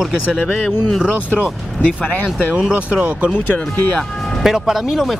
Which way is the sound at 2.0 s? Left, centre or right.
Left.